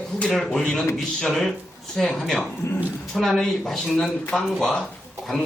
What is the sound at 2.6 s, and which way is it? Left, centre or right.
Speech, left.